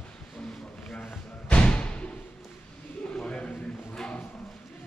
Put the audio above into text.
It's almost like the giant side. Do I have anything to worry about?